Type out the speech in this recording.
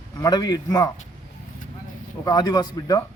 మడవి ఇడ్మా ఒక ఆదివాసి బిడ్డ.